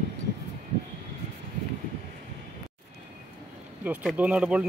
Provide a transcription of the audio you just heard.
दोस्तों दो nut bolt.